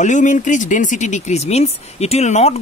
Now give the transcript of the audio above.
Volume increase, density decrease, means it will not